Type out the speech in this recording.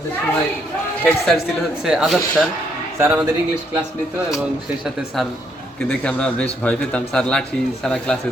সময় head sir ছিল হচ্ছে আজাদ স্যার। স্যার আমাদের ইংলিশ ক্লাস নিত এবং সেই সাথে স্যারকে দেখে আমরা বেশ ভয় পেতাম। স্যার লাঠি ছাড়া ক্লাসে।